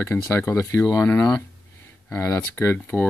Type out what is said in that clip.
I can cycle the fuel on and off. That's good for